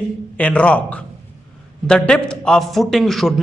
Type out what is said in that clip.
In rock, the depth of footing should